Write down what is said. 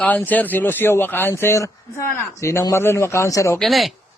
Cancer, si Lucio wa cancer, Unsa na? Si Nang Marlon wa cancer, okay na eh.